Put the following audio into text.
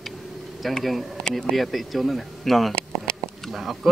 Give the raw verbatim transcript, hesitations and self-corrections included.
អញ្ចឹងយើងជំរាបលាអតិថិជនណា ហ្នឹង។ បាទអរគុណ។